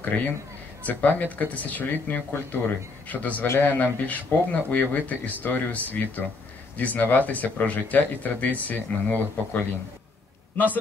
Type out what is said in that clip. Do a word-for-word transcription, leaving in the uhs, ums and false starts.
Країн – це пам'ятка тисячолітньої культури, що дозволяє нам більш повно уявити історію світу, дізнаватися про життя і традиції минулих поколінь. На.